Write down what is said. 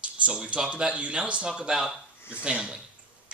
So we've talked about you. Now let's talk about your family.